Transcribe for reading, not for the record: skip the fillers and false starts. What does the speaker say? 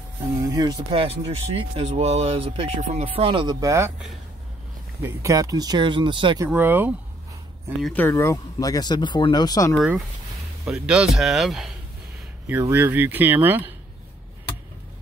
And then here's the passenger seat, as well as a picture from the front of the back. You got your captain's chairs in the second row and your third row. Like I said before, no sunroof, but it does have your rear view camera.